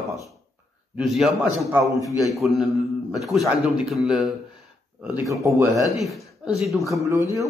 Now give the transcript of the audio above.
فاسو. Deuxième match نقاوم شوية، يكون ما تكونش عندهم ديك القوة هذيك، نزيدو نكملوا عليهم.